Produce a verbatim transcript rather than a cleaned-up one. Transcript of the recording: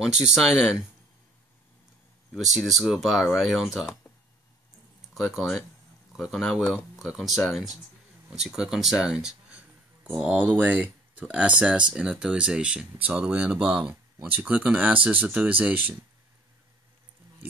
Once you sign in, you will see this little bar right here on top. Click on it. Click on that wheel. Click on settings. Once you click on settings, go all the way to access and authorization. It's all the way on the bottom. Once you click on access authorization, you